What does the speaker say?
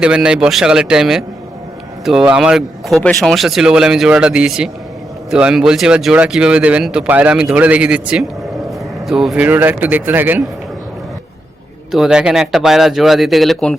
দেবেন না এই বর্ষাকালের টাইমে। তো আমার খোপের সমস্যা ছিল বলে আমি জোড়াটা দিয়েছি। তো আমি বলছি এবার জোড়া কীভাবে দেবেন, তো পায়রা আমি ধরে দেখিয়ে দিচ্ছি, তো ভিডিওটা একটু দেখতে থাকেন। তো দেখেন একটা পায়রা জোড়া দিতে গেলে কোন